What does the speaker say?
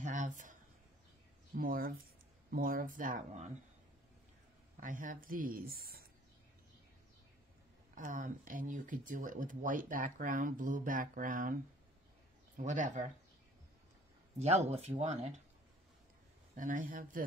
Have more of that one. I have these. And you could do it with white background, blue background, whatever. Yellow if you wanted. Then I have this.